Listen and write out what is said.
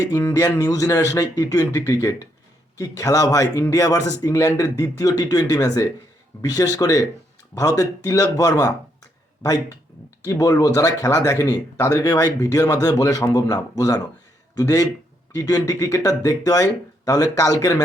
Indian new জেনারেশনের টি-20 cricket কি খেলা ভাই! ইন্ডিয়া ভার্সেস ইংল্যান্ডের দ্বিতীয় টি-20 ম্যাচে বিশেষ করে ভারতের তিলক বর্মা, ভাই কি বলবো, যারা খেলা দেখেনি তাদেরকে ভাই ভিডিওর মাধ্যমে বলে সম্ভব না বোঝানো। যদি এই টি-20 ক্রিকেটটা দেখতে হয় তাহলে কালকের।